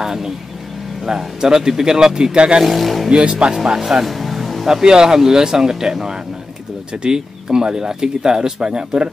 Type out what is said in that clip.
Lah, cara dipikir logika kan ya wis pas-pasan. Tapi alhamdulillah iso ngedekno anak gitu loh. Jadi kembali lagi kita harus banyak.